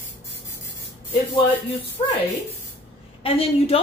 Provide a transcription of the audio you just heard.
is what you spray, and then you don't